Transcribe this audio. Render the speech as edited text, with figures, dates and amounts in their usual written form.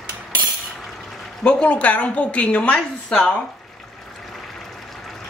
Vou colocar um pouquinho mais de sal.